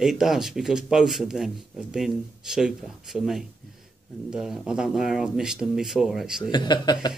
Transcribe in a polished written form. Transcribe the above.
It does, because both of them have been super for me. And I don't know how I've missed them before, actually.